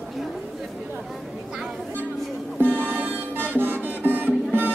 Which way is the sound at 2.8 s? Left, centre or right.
Right.